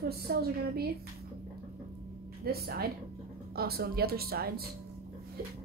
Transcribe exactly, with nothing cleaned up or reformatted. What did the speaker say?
Those cells are gonna be this side, also on the other sides.